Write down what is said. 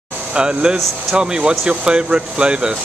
Liz, tell me, what's your favorite flavor?